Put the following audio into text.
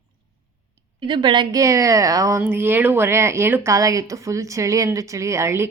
ಇದು ಬೆಳಗ್ಗೆ ಒಂದು 7:30, 7:15 ಆಗಿತ್ತು. ಫುಲ್ ಚಳಿ ಅಂದರೆ ಚಳಿ, ಹಳ್ಳಿ.